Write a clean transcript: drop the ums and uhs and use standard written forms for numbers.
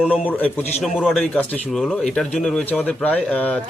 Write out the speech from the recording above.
25 নম্বর ওয়ার্ডের এই কাজটি শুরু হলো। এটার জন্য রয়েছে আমাদের প্রায়